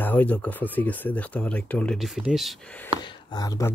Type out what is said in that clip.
ওই দেখউক্কা ফসি গেছে, দেখতা পাররা একটা অলরেডি ফিনিশ। আর বাদ